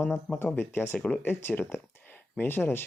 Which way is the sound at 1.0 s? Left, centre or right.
Left.